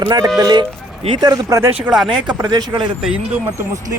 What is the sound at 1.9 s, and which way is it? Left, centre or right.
Speech, right.